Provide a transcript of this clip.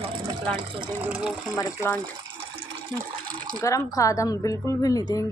अपने प्लांट को देंगे, वो हमारे प्लांट गर्म खाद हम बिल्कुल भी नहीं देंगे।